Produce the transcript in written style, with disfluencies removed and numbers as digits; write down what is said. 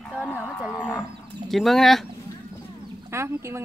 แต่ว่าเนื้อมันจะเละ ๆ กินเบิ่งนะ ฮะ มึงกินเบิ่ง